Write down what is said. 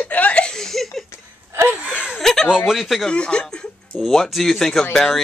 Well, what do you think of? What do you think of Barry?